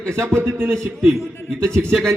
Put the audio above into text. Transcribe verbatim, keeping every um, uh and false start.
कशा पद्धतीने शिकतील? इथं शिक्षकांची.